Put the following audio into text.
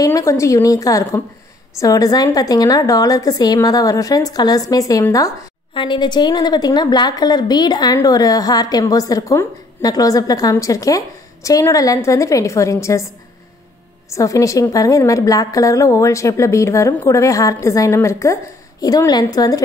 செயினுமே கொஞ்சம் யூனிக்காக இருக்கும். ஸோ டிசைன் பார்த்தீங்கன்னா டாலருக்கு சேமாக தான் வரும் ஃப்ரெண்ட்ஸ். கலர்ஸுமே சேம் தான். அண்ட் இந்த செயின் வந்து பார்த்திங்கன்னா black colour beat and ஒரு ஹார்ட் எம்போஸ் இருக்கும். நான் க்ளோஸ்அப்பில் காமிச்சிருக்கேன். செயினோட லென்த் வந்து 24 inches. So finishing பாருங்கள், இந்த மாதிரி பிளாக் கலரில் ஓவல் ஷேப்பில் பீட் வரும். கூடவே ஹார்ட் டிசைனும் இருக்குது. இதுவும் லென்த் வந்து